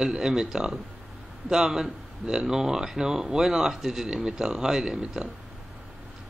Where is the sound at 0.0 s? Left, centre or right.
Centre.